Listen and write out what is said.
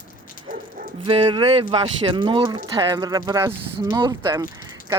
Wyrywa się nurtem, wraz z nurtem.